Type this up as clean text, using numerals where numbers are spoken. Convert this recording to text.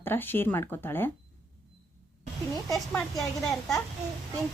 ಹತ್ರ share ಮಾಡ್ಕೋತಾಳೆ. Taste ಮಾಡ್ತೀಯ ಹೇಗಿದೆ ಅಂತ?